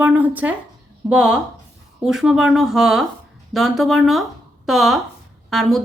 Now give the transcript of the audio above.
বর্ণ হচ্ছে ব, উষ্মবর্ণ হ, দন্তবর্ণ ত আর।